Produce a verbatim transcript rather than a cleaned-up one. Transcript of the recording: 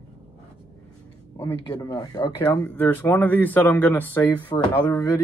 Let me get them out here. Okay, I'm, there's one of these that I'm gonna save for another video.